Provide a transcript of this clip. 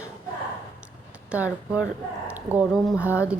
তারপর গরম ভাত।